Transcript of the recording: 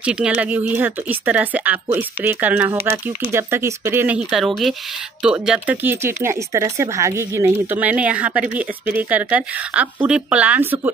चींटियाँ लगी हुई है तो इस तरह से आपको स्प्रे करना होगा, क्योंकि जब तक स्प्रे नहीं करोगे तो जब तक ये चींटियाँ इस तरह से भागेगी नहीं। तो मैंने यहाँ पर भी स्प्रे कर कर अब पूरे प्लांट्स को।